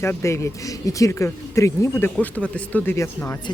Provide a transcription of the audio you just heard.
І тільки 3 дні буде коштувати 119.